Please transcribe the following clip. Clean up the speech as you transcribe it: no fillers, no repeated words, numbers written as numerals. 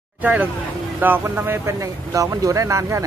ใช่หรอกดอกมันทำไมเป็นอย่างดอกมันอยู่ได้นานแค่ไหน